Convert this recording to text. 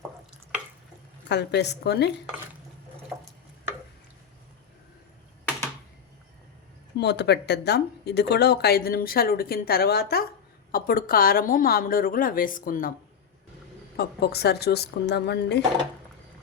కలిపేసుకొని మూత పెట్టేద్దాం. ఇది కూడా ఒక 5 నిమిషాలు ఉడికిన తర్వాత అప్పుడు కారము మామిడి ఒరుగులు అవి వేసుకుందాం. పప్పు ఒకసారి చూసుకుందామండి.